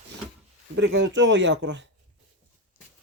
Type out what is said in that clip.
Наприклад, у цього якора.